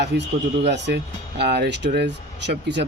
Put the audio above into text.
Graphics কতটুকু আছে আর storage সব কিছু।